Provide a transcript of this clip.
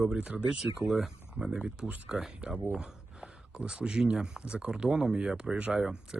Добрій традиції, коли в мене відпустка або коли служіння за кордоном, і я проїжджаю цей